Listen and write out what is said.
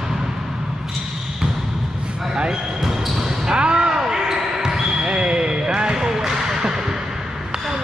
Đấy. Out. Hey, nice.